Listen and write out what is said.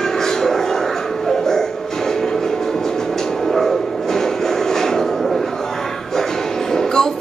Go.